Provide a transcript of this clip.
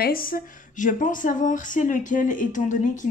Je pense savoir c'est lequel étant donné qu'il